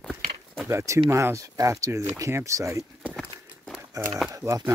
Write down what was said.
About 2 miles after the campsite, Loft.